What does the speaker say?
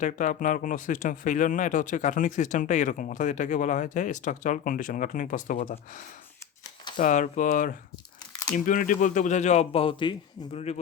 একটা আপনার কোনো সিস্টেম ফেইলিওর না, এটা হচ্ছে গাঠনিক সিস্টেমটা এরকম, অর্থাৎ এটাকে বলা হয় যে স্ট্রাকচারাল কন্ডিশন, গাঠনিক বাস্তবতা। তারপর ইম্পিউনিটি বলতে বোঝায় যে অব্যাহতি। ইম্পিউনিটি।